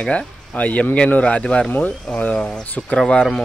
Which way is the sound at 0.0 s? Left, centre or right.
Left.